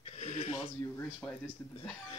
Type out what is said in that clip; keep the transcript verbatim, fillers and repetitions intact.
You just lost viewers when I just did that.